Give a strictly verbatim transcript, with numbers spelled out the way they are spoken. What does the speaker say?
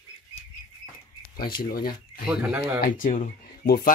Thôi anh xin lỗi nha. Thôi khả năng là anh trêu thôi. Một phát.